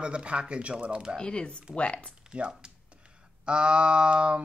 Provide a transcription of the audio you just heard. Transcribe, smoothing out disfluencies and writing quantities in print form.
Of the package a little bit. It is wet. Yeah.